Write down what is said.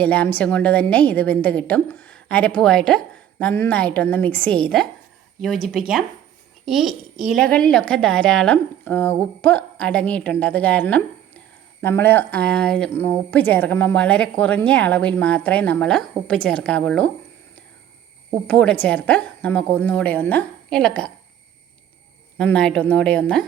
ജലാംശം കൊണ്ട് തന്നെ ഇത് വെന്ത് കിട്ടും. അരപ്പുമായിട്ട് നന്നായിട്ടൊന്ന് മിക്സ് ചെയ്ത് യോജിപ്പിക്കാം. ഈ ഇലകളിലൊക്കെ ധാരാളം ഉപ്പ് അടങ്ങിയിട്ടുണ്ട്. അത് കാരണം നമ്മൾ ഉപ്പ് ചേർക്കുമ്പം വളരെ കുറഞ്ഞ അളവിൽ മാത്രമേ നമ്മൾ ഉപ്പ് ചേർക്കാവുള്ളൂ. ഉപ്പൂടെ ചേർത്ത് നമുക്കൊന്നുകൂടെ ഒന്ന് ഇളക്കാം. നന്നായിട്ടൊന്നുകൂടെ ഒന്ന്.